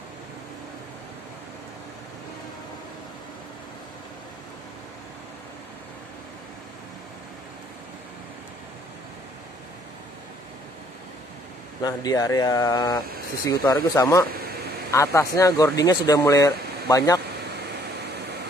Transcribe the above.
Nah, di area sisi utara juga sama, atasnya gordingnya sudah mulai banyak.